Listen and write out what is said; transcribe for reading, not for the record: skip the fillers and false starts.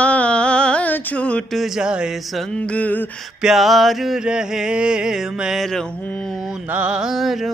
छूट जाए संग प्यार रहे, मैं रहूं ना।